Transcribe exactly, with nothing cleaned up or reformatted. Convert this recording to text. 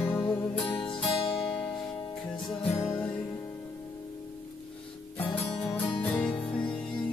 'Cause I, I don't wanna make things.